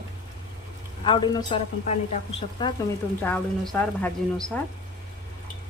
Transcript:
आवडीनुसार आपण पाणी टाकू शकता तुम्ही तुमच्या आवडीनुसार, भाजीनुसार.